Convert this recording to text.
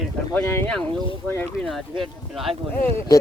คันพ่อใหญ่ยังอยู่ พ่อใหญ่ปีหน้าสิเฮ็ดหลายกว่านี้